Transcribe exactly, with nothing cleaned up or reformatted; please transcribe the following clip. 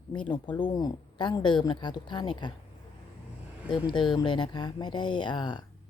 มีดหลวงพ่อลุ่งดั้งเดิมนะคะ ทุกท่านเนี่ยค่ะ เดิมๆเลยนะคะ ไม่ได้อ่า